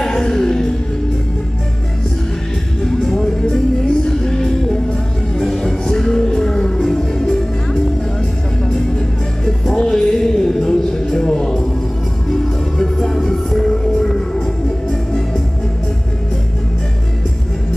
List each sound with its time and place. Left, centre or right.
0.0 s music: centre
2.9 s music: centre